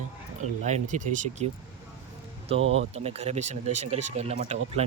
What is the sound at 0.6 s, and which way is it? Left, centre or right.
Speech, right.